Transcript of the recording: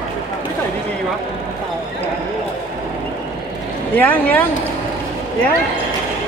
ไม่ใส่ดีๆวะ เฮียงเฮียง เฮียง